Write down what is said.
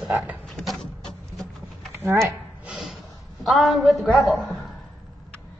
The back. All right, on with the gravel.